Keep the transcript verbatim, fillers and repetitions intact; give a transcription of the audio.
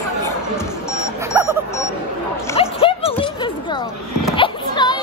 I can't believe this girl. It's not.